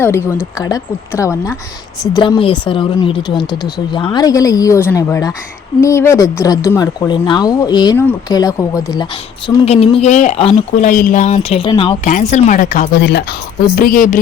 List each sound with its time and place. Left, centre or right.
0.0 s speech: centre
12.1 s a woman's voice: left